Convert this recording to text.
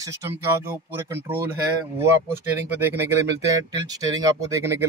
System का जो पूरे कंट्रोल है वो आपको स्टीयरिंग पे देखने के लिए मिलते हैं। टिल्ट स्टीयरिंग आपको देखने के